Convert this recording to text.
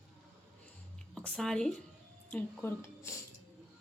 ఒకసారి.